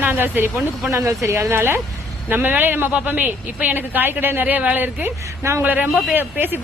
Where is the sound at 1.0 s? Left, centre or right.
Right.